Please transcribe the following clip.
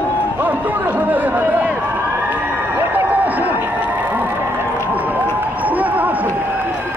Автографы, наверное, да? Это наши. Все наши.